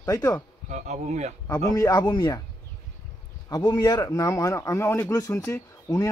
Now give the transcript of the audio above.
তাই তো? আবু মিয়া। আবু মিয়া, আবু মিয়ার নাম আমি অনেকগুলো শুনছি। উনি।